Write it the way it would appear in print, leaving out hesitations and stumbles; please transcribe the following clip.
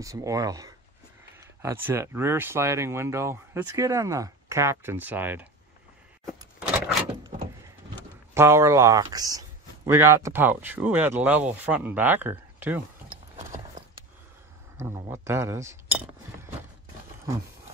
Some oil. That's it. Rear sliding window. Let's get on the captain side. Power locks. We got the pouch. Ooh, we had level front and backer too. I don't know what that is.